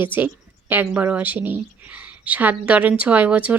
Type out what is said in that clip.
গেছে, একবারও আসেনি। 7 ধরেন 6 বছর।